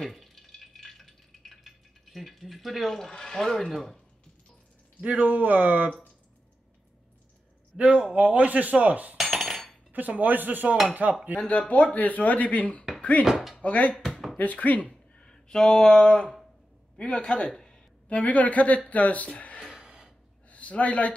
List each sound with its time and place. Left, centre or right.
0.0 s a sound: centre
2.1 s speech: centre
5.0 s speech: right
7.7 s speech: centre
8.1 s speech: right
9.1 s cutlery: centre
9.9 s speech: right
11.3 s speech: left
13.9 s a sound: centre
14.3 s speech: left
15.1 s a man's voice: centre
18.0 s speech: left
19.8 s a sound: centre
20.4 s a sound: left